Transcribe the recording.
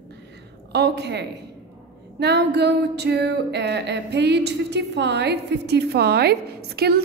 Okay, now go to page 55, 55, skill.